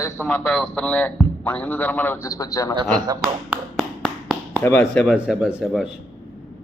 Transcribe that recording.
క్రైస్తవ మతస్థుల్ని మన హిందూ ధర్మంలో తీసుకొచ్చాను. శబాష్ శబాష్ శబాష్ శబాష్.